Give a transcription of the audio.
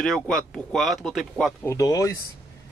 Tirei o 4x4, botei pro 4x2.